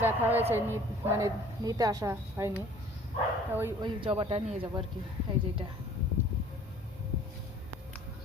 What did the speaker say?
ব্যথা হয়েছে, মানে নিতে আসা হয়নি। ওই ওই জবাটা নিয়ে যাবো আর কি, এই যেটা।